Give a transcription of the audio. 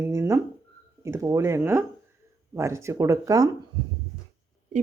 നിന്നും ഇതുപോലെ അങ്ങ് വരച്ച് കൊടുക്കാം.